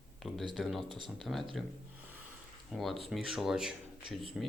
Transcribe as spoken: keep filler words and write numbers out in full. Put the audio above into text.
Тут десь дев'яносто сантиметрів. От, змішувач чуть змі...